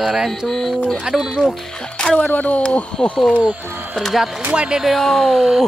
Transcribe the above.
Keren cuy. Aduh, aduh, aduh, aduh, aduh, aduh. Terjatuh. Waduh.